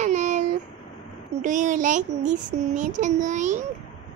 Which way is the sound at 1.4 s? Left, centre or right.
Right.